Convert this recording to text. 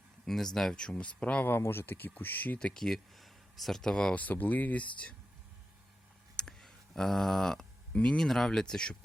Не знаю, в чому справа, може, такі кущі, такі сортова особливість. Мені нравляться, щоб